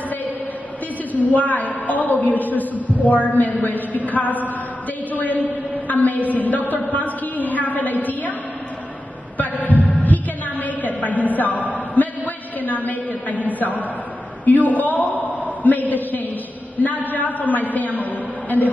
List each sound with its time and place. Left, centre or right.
1.1 s a man's voice: left
9.4 s a sound: left
12.5 s a man's voice: left